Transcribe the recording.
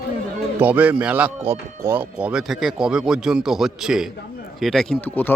তবে মেলা কবে থেকে কবে পর্যন্ত হচ্ছে সেটা কিন্তু কোথাও।